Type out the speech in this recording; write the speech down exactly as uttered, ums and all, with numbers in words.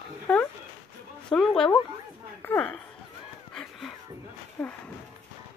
¿Ah? ¿Son un huevo? Ah.